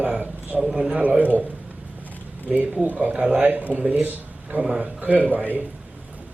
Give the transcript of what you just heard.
ราช 2506 มีผู้ก่อการร้ายคอมมิวนิสต์เข้ามาเคลื่อนไหว